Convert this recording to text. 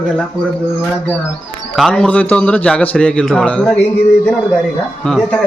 ಎಲ್ಲ ಪೂರ ಒಳಗ. ಕಾಲ್ ಮುರಿದೋಯ್ತು ಅಂದ್ರೆ ಜಾಗ ಸರಿಯಾಗಿಲ್ರಿ ಒಳಗೆ. ಪೂರ ಹಿಂಗ್ ಇದೆ ನೋಡ್ರಿ ಗಾಡಿ ಈಗ ಇದೇ ತರ.